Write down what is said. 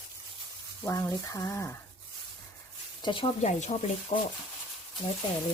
วางเลยค่ะ จะชอบใหญ่ชอบเล็กก็ แล้วแต่เลย